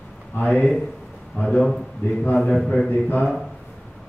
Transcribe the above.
आए, आ जाओ, देखा, लेफ्ट राइट देखा।